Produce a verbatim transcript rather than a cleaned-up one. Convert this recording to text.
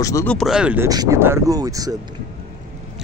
Ну правильно, это ж не торговый центр.